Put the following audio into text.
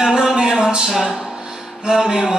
La meva.